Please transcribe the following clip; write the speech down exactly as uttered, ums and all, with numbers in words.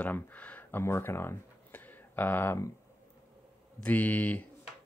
That I'm, I'm working on. Um, the